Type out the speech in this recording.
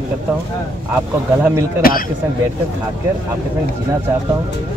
करता हूँ, आपको गला मिलकर, आपके संग बैठकर खाकर आपके संग जीना चाहता हूँ।